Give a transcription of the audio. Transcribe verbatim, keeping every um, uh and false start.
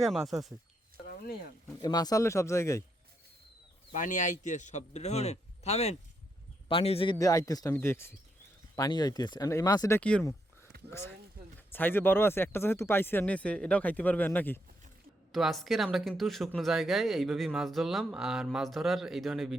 মাছ আছে, এ মাছ আনলে সব জায়গায় পানি আইতে সব ধরনের থামেন। পানি ওই জায়গায় আইতেছে, আমি দেখছি পানি আইতেছে। আর এই মাছ এটা কি এর সাইজে বড় আছে একটা, যেহেতু পাইছি আর নেছে, এটাও খাইতে পারবে আর নাকি। তো আজকের আমরা কিন্তু শুকনো জায়গায় এইভাবেই মাছ ধরলাম। আর মাছ ধরার এই ধরনের।